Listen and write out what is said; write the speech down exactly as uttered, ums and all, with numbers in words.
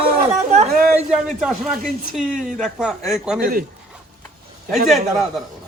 এই যে আমি চশমা কিনছি, দেখবা। এই কোন, এই যে দাঁড়া দাঁড়া।